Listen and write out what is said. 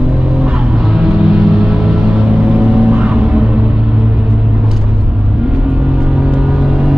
(no speech)